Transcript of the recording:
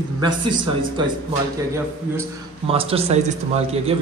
Massive size का इस्तेमाल किया गया viewers, master size इस्तेमाल किया गया।